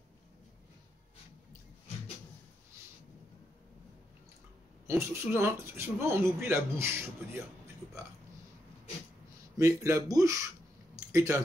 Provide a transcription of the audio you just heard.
Souvent, on oublie la bouche, je peux dire, quelque part. Mais la bouche est un